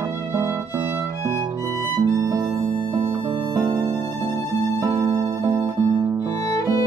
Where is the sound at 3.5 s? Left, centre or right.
Right.